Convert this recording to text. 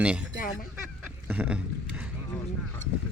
นี่ เจ้าไหม